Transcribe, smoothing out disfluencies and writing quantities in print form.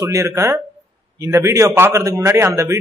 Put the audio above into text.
சொல்லியிருக்கேன். இந்த வீடியோ பார்க்கறதுக்கு முன்னாடி அந்த